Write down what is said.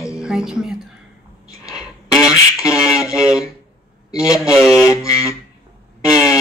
Ai, que medo. Escrevam o nome.